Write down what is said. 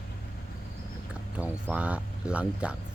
กับท้องฟ้าหลังจาก